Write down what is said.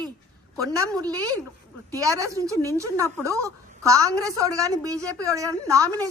కొండా Murali TRS నుంచి నించున్నప్పుడు కాంగ్రెస్ వాడు కానీ బీజేపీ వాడు కానీ నామినేషన్.